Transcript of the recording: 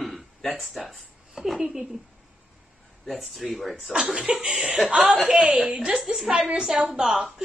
That's tough. That's three words. Sorry. Okay, just describe yourself, Doc.